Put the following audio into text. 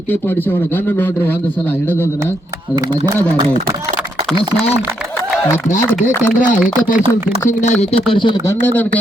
AK-47 gun ನೋಡ್ರಿ, ಒಂದ್ ಸಲ ಹಿಡಿದದನ್ನ ಅದ್ರ ಮಜಾನ ಬ್ಯಾರೆ ಐತಿ. ಎಸ್, ಆ ಬ್ಯಾಗ್ ಬೇಕಂದ್ರ AK-47 ಫಿನಿಶಿಂಗ್ನಾಗ AK-47 ಗನ್ನ ನನ್ನ.